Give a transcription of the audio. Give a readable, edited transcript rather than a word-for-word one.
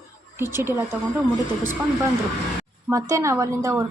Ticket ಎಲ್ಲ ತೊಗೊಂಡು ಮುಡಿ ತೆಗೆಸ್ಕೊಂಡು ಬಂದರು. ಮತ್ತೆ ನಾವು ಅಲ್ಲಿಂದ.